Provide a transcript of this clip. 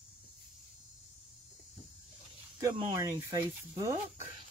Good morning, Facebook.